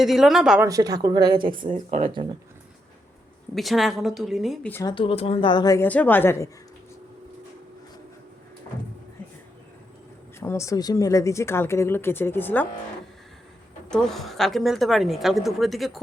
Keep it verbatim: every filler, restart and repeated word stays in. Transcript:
দিল না, বাবার সে ঠাকুর ঘরে গেছে এক্সারসাইজ করার জন্য। বিছানা এখনও তুলিনি, বিছানা তুলবো, তোমার দাদা হয়ে গেছে বাজারে। সমস্ত কিছু মেলে দিয়েছি, কালকের এগুলো কেচে রেখেছিলাম, তো কালকে মেলতে পারিনি, কালকে দুপুরের দিকে।